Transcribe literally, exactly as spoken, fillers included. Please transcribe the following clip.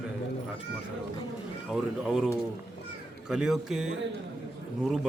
Rajkumar sir ಅವರು ಅವರು ಅವರು ಕಲಿಯೋಕ್ಕೆ ನೂರು.